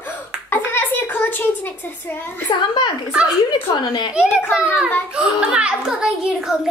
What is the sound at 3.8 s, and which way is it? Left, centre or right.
Speech, left.